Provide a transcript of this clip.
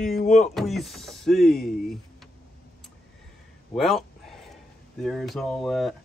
What we see. Well, there's all that.